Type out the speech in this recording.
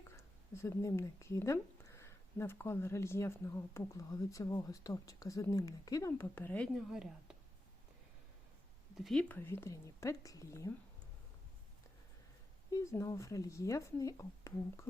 З одним накидом навколо рельєфного опуклого лицьового стовпчика з одним накидом попереднього ряду. Дві повітряні петлі. І знов рельєфний опуклий.